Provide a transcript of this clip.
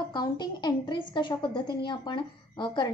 Accounting entries कशा पद्धतीने आपण करणार.